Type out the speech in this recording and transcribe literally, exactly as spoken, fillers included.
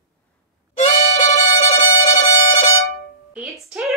It's tater